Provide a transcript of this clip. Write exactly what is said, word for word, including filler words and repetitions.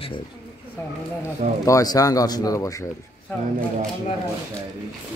Sağ ol, Allah razı olsun. Dayı, sənin qarşında da baş əyirik. Sənin də qarşında baş əyirik.